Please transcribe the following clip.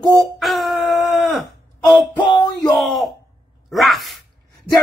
Go on upon your wrath. The